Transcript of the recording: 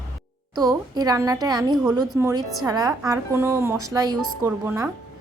তো এই রান্নাটায় আমি হলুদ মরিচ ছাড়া আর কোনো মশলা ইউজ করব না।